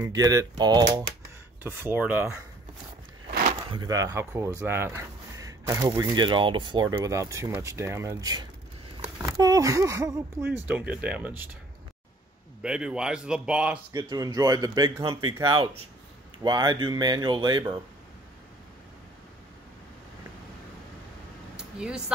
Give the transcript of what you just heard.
Get it all to Florida. Look at that. How cool is that? I hope we can get it all to Florida without too much damage. Oh, please don't get damaged. Baby, why does the boss get to enjoy the big comfy couch while I do manual labor? You